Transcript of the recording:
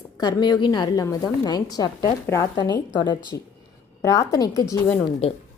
கர்மயோகியின் அருளமுதம் 9th chapter, பிரார்த்தனை தொடர்ச்சி. பிரார்த்தனைக்கு ஜீவன் உண்டு.